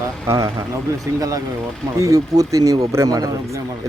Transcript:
ಹಾಂ ಹಾಂ ಒಬ್ಬನೇ ಸಿಂಗಲ್ ಆಗಿ ವರ್ಕ್ ಮಾಡೋದು. ಈಗ ಪೂರ್ತಿ ನೀವು ಒಬ್ಬರೇ ಮಾಡಿರೋದು? ಒಬ್ಬನೇ ಮಾಡೋದು.